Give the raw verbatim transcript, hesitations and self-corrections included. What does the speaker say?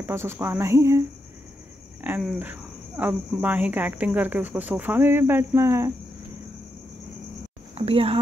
पास उसको आना ही है। एंड अब माही का एक्टिंग करके उसको सोफ़ा में भी बैठना है। अब यहाँ।